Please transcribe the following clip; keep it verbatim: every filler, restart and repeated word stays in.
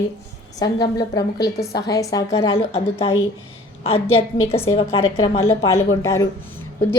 సంఘంలో ప్రముఖులతో సహాయ సహకారాలు అందుతాయి. ఆధ్యాత్మిక సేవ కార్యక్రమాల్లో పాల్గొంటారు. ఉద్యోగ.